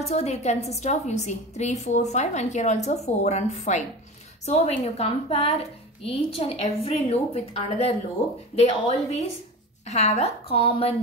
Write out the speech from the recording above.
Also they consist of, you see, 3, 4, 5, and here also 4 and 5. So when you compare each and every loop with another loop, they always have a common